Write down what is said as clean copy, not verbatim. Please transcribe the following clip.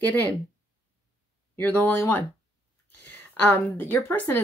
Get in. You're the only one. Your person